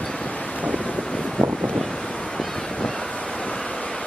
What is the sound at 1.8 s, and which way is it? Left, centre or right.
Waves, centre.